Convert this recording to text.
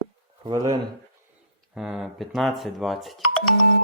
Хвилин 15-20.